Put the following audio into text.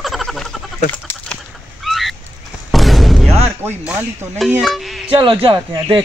यार कोई माली तो नहीं है। चलो जाते हैं, देख।